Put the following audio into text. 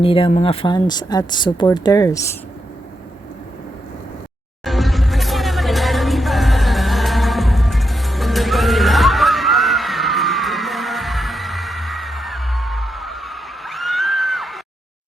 Kanilang mga fans at supporters.